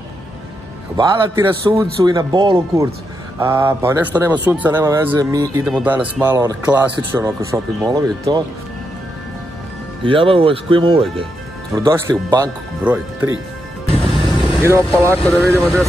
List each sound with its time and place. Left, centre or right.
0.9 s speech: centre
10.0 s speech: centre
15.6 s speech: centre